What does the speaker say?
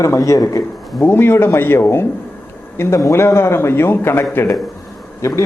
ஒரு மையம் இருக்கு. பூமியோட மையமும் இந்த மூலாதார மையமும் கனெக்டடு. எப்படி?